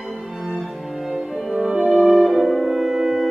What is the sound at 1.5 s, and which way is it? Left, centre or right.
Music, right.